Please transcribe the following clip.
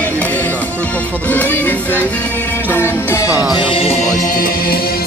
입니다. 불법 카드 문재인 정부 규탄이라고 나와 있습니다.